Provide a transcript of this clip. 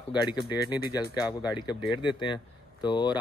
गाड़ी की अपडेट नहीं दी, चल के आपको गाड़ी की अपडेट देते हैं। तो और।